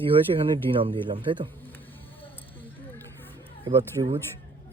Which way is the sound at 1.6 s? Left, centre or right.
Centre.